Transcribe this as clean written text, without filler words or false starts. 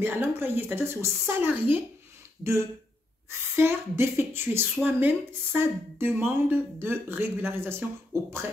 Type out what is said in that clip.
Mais à l'employé, c'est-à-dire c'est au salarié de faire, d'effectuer soi-même sa demande de régularisation auprès.